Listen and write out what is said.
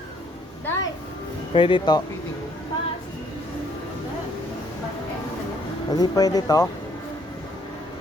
Dai! Pwede to. Hindi pwede to.